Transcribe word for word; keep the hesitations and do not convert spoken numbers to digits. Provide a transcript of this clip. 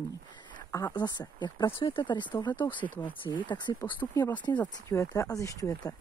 A zase, jak pracujete tady s touhletou situací, tak si postupně vlastně zaciťujete a zjišťujete,